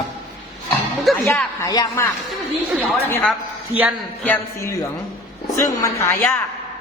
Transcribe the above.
หายากหายากมาก สีเขียว นี่ครับ เทียนสีเหลือง ซึ่งมันหายาก